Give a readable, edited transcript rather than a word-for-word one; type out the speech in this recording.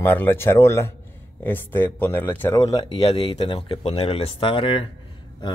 Armar la charola, poner la charola y ya de ahí tenemos que poner el starter.